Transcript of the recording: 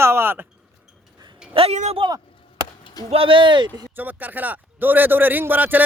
আবার এই রে বাবা উবাবে। চমৎকার খেলা, দৌড়ে দৌড়ে রিং ভরা ছেলে।